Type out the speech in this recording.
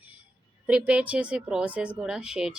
Prepare చేసే process కూడా share.